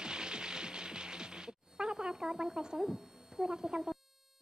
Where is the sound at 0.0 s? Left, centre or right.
Centre.